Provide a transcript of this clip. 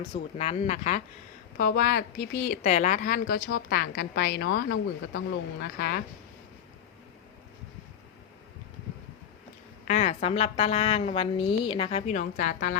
สูตรนั้นนะคะ เพราะว่าพี่ๆแต่ละท่านก็ชอบต่างกันไปเนาะน้องหวึงก็ต้องลงนะคะ สำหรับตารางวันนี้นะคะ พี่น้องจ๋าตารา